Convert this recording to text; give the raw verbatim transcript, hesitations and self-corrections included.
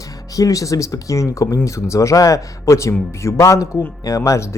Хилюся собі спокійненько, мені ніхто не заважає, потім б'ю банку, е, майже.